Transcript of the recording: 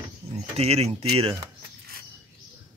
Inteira, inteira.